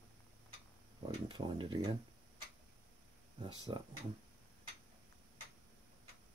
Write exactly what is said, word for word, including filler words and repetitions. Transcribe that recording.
If I can find it again. That's that one.